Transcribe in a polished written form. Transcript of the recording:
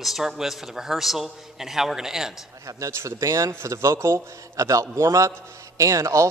To start with for the rehearsal and how we're going to end. I have notes for the band, for the vocal, about warm-up, and also.